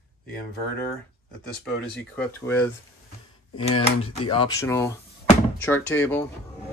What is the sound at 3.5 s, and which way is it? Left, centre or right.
Speech, centre.